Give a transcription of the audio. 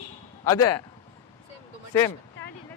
ಅದೇ ಸೇಮ್.